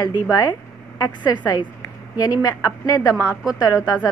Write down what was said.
Healthy by exercise, यानी मैं अपने दिमाग को तरोताज़ा।